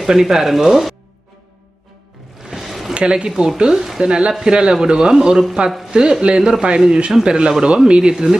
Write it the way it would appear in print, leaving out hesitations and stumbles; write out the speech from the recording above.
பண்ணி பாருங்க. கிளக்கி போட்டு இதை நல்லா பிரல விடுவோம். ஒரு 10லேருந்து ஒரு 15 நிமிஷம் பிரல விடுவோம். மீடியத்துலேருந்து.